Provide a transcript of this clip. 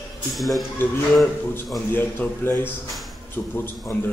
It let the viewer put on the actor's place to put on their.